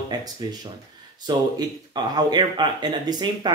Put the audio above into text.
Excretion. So it, however, and at the same time,